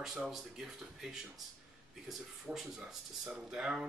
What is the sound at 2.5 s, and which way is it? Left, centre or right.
A man's voice, centre.